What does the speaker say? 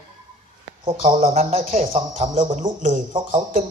พวกเขาเหล่านั้นได้แค่ฟังธรรมแล้วบรรลุเลย เพราะเขาเต็ม